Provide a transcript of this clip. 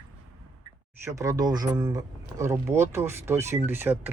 Що продовжуємо роботу. 173.